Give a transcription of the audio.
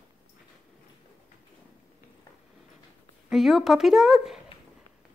Are you a puppy dog?